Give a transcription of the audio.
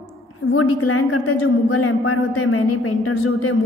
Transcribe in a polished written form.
वो डिक्लाइन करता है जो मुगल एम्पायर होता है, मैनी पेंटर जो होते हैं।